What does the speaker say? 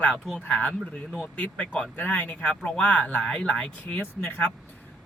ล่าวทวงถามหรือ notice ไปก่อนก็ได้นะครับ เพราะว่าหลายหลายเคสนะครับ